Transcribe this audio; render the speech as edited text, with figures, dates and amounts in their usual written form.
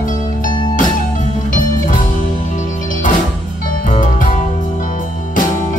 (no speech)